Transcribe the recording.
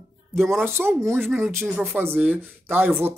Demorar só alguns minutinhos para fazer, tá? Eu vou